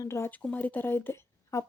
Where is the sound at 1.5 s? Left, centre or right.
Left.